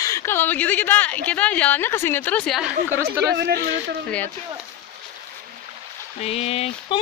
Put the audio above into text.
Kalau begitu kita jalannya ke sini terus ya, kurus terus. Iya, benar-benar terus. Lihat. Nih.